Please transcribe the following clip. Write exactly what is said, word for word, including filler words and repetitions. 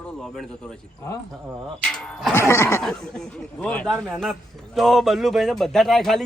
લોબેણ જતો રહે છે. જોરદાર મહેનત. તો બલ્લુભાઈ ને બધા ટ્રાય ખાલી.